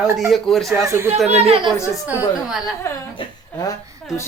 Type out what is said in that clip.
जाऊ दे, एक वर्ष असं गुतान आणि एक वर्ष सांभाळ. तुम्हाला. हा तू.